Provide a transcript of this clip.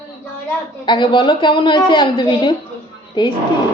আগে বলো কেমন হয়েছে, আমি তো ভিডিও টেস্টি।